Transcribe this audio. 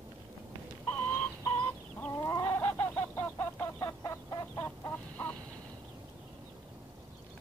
(no speech)